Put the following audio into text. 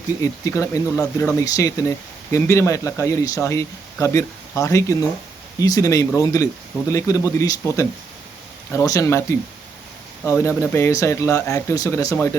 എത്തിക്കണം എന്നുള്ള ദൃഢനിശ്ചയത്തിന് ഗംഭീരമായിട്ടുള്ള കയ്യടി ഷാഹി കബീർ അർഹിക്കുന്നു. ഈ സിനിമയും റോന്തിലേക്ക് വരുമ്പോൾ ദിലീഷ് പോത്തൻ, റോഷൻ മാത്യു, പിന്നെ പേഴ്സായിട്ടുള്ള ആക്ടേഴ്സൊക്കെ രസമായിട്ട്.